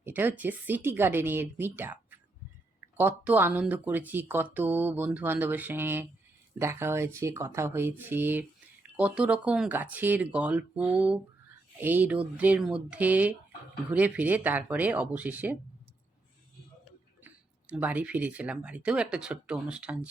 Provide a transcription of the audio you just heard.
এটা হচ্ছে সিটি গার্ডেনের মিট আপ। কত আনন্দ করেছি, কত বন্ধু বান্ধবের সঙ্গে দেখা হয়েছে, কথা হয়েছে, কত রকম গাছের গল্প, এই রৌদ্রের মধ্যে ঘুরে ফিরে তারপরে অবশেষে বাড়ি ফিরেছিলাম। বাড়িতেও একটা ছোট্ট অনুষ্ঠান।